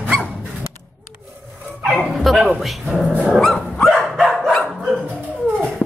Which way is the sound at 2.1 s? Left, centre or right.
Centre.